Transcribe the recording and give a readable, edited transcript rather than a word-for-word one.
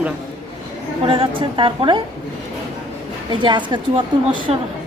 করে যাচ্ছে। তারপরে এই যে আজকে 74 বছর।